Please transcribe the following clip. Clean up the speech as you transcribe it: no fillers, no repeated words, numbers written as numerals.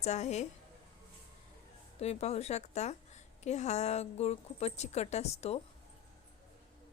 आहे. तुम्ही पाहू शकता की हा गूळ खूपच चिकट असतो.